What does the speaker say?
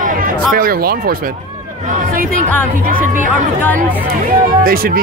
It's failure of law enforcement. So you think teachers should be armed with guns? They should be.